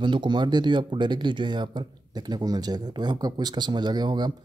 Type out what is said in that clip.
बंदों को मार दिया तो ये आपको डायरेक्टली जो है यहाँ पर देखने को मिल जाएगा। तो I hope आपको इसका समझ आ गया होगा।